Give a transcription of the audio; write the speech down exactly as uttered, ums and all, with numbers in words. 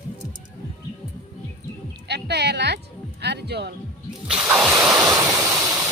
একটা এলাচ আর জল।